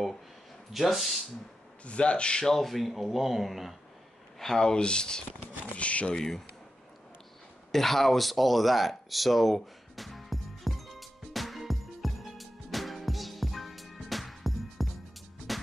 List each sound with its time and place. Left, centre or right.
0.7 s speech: centre
1.9 s speech: left
2.4 s speech: centre
4.4 s speech: centre
5.8 s speech: left
6.1 s speech: centre
7.7 s a sound: centre
15.5 s music: centre